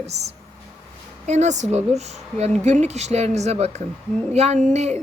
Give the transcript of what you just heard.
Nasıl olur? Yani günlük işlerinize bakın. Yani ne